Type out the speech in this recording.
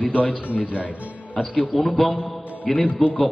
হৃদয় ছুঁয়ে যায়। আজকে অনুপম Guinness book of.